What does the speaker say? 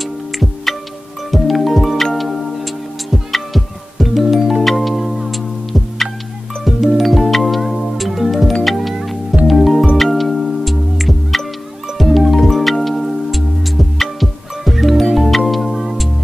(no speech)